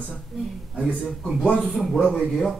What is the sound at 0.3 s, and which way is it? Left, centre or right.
Speech, centre.